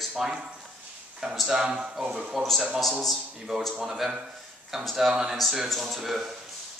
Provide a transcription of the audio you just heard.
Spine, comes down over quadricep muscles, even though it's one of them, comes down and inserts onto the